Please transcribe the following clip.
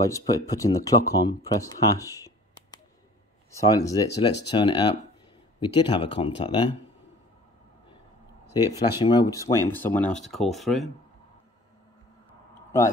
I just putting the clock on, press hash, silences it. So let's turn it up. We did have a contact there. See it flashing red? We're just waiting for someone else to call through. Right,